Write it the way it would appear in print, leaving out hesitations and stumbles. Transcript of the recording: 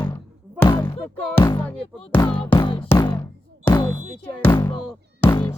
Walcz do końca, nie poddawaj się. O zwycięstwo dziś.